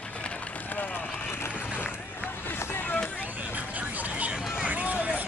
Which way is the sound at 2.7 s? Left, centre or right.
Left.